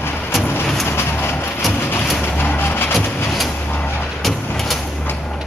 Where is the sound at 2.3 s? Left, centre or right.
Left.